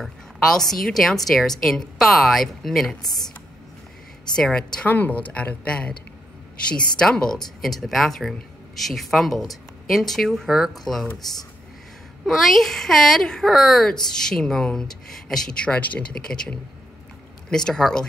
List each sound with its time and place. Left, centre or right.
0.0 s speech: centre
4.4 s speech: centre
4.8 s speech: left
7.0 s speech: centre
12.3 s speech: centre